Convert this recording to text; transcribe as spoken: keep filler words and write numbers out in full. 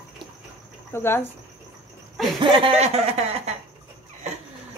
Tugas.